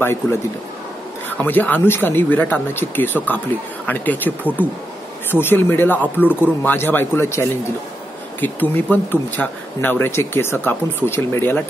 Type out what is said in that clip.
बायकोला दिलं. म्हणजे अनुष्काने विराट अण्णाचे केस कापले आणि त्याचे फोटो सोशल मीडियाला अपलोड करून माझ्या बायकोला चॅलेंज दिलं की तुम्ही पण तुमच्या नवऱ्याचे केस कापून सोशल मीडियाला.